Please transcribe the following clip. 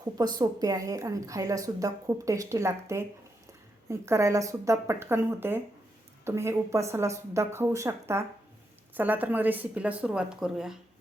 खूपच सोपे आहे आणि खायलासुद्धा खूप टेस्टी लागते आणि करायलासुद्धा पटकन होते. तुम्ही हे उपवासालासुद्धा खाऊ शकता. चला तर मग रेसिपीला सुरुवात करूया.